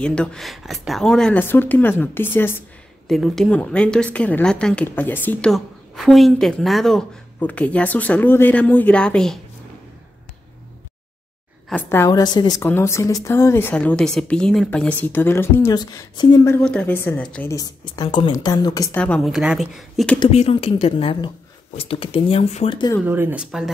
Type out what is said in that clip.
Hasta ahora las últimas noticias del último momento es que relatan que el payasito fue internado porque ya su salud era muy grave. Hasta ahora se desconoce el estado de salud de Cepillín, el payasito de los niños. Sin embargo, a través de las redes están comentando que estaba muy grave y que tuvieron que internarlo, puesto que tenía un fuerte dolor en la espalda.